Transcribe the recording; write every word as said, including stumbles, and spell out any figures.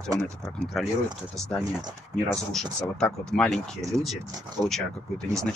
и он это проконтролирует, то это здание не разрушится. Вот так вот маленькие люди, получая какую-то незначительную